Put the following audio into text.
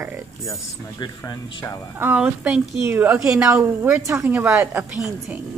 Yes, my good friend Shala. Oh, thank you. Okay, now we're talking about a painting.